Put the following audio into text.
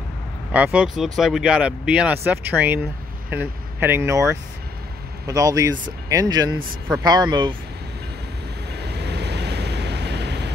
All right, folks, it looks like we got a BNSF train heading north with all these engines for power move.